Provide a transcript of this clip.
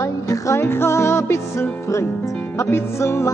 איך אַ ביסל פֿרייד, אַ ביסל.